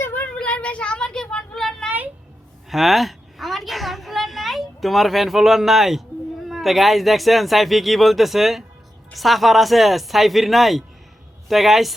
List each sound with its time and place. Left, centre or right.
0.0 s child singing: left
0.3 s a sound: centre
6.5 s speech: centre